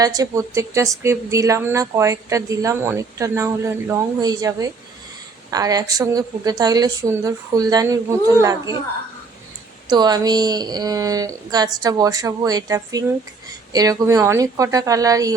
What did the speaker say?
আছে, প্রত্যেকটা স্ক্রিপ্ট দিলাম না, কয়েকটা দিলাম, অনেকটা না হলে লং হয়ে যাবে। আর একসঙ্গে ফুটে থাকলে সুন্দর ফুলদানির মতো লাগে। তো আমি গাছটা বসাবো, এটা পিঙ্ক, এরকমই অনেক কটা কালার।